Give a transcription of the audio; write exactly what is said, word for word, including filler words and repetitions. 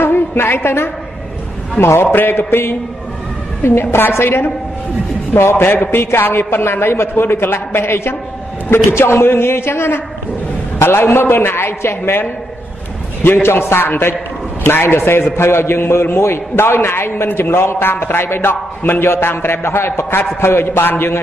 ណែឯងទៅណាមកព្រះកពីអ្នកប្រាជ្ញស្អីដែរនោះ មកព្រះកពីការងារប៉ុណ្ណាណីមកធ្វើដូចកលេសបេះអីចឹង ដូចគេចង់មើលងាយចឹងណា។ ឥឡូវមើល បើណែឯងចេះមែន យើងចង់សាកបន្តិច ណែឯងទៅសេសភៅឲ្យយើងមើលមួយ ដោយណែឯងមិនចម្លងតាមបត្រៃបិដក មិនយកតាមត្រៃបិដក ហើយបង្កើតសភៅឲ្យបានយើង។